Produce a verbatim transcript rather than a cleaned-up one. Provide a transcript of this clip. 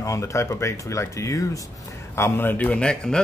On the type of baits we like to use. I'm gonna do another.